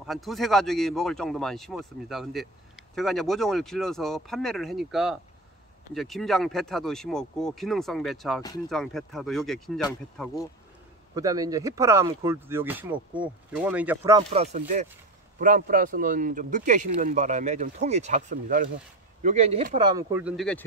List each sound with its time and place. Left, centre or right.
0.0 s speech: centre
11.1 s speech: centre
14.3 s speech: right; by 20.6 s centre